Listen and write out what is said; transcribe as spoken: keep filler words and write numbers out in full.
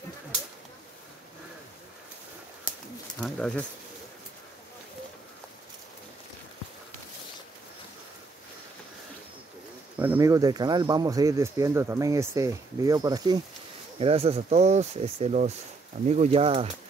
Ah, gracias. Bueno, amigos del canal, vamos a ir despidiendo también este video por aquí. Gracias a todos. Este, los amigos ya.